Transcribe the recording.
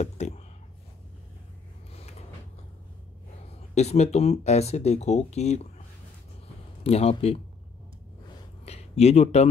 सकते। इसमें तुम ऐसे देखो कि यहाँ पे ये जो टर्म।